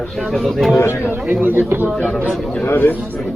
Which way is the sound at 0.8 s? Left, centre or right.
Left.